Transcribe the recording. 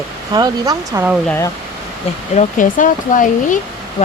가을이랑 잘 어울려요. 네, 이렇게 해서 두 아이.